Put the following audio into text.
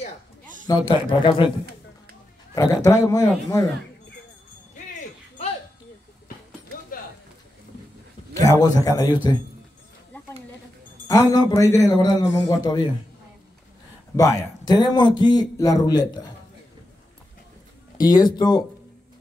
No, para acá frente. Para acá, traiga, mueva, mueva. ¿Qué agua sacando ahí usted? Las pañoletas. Ah, no, por ahí déjela guardar, no vamos a jugar todavía. Vaya, tenemos aquí la ruleta. Y esto.